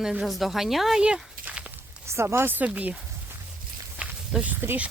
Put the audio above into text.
Не наздоганяє, сама собі. Тож трішки.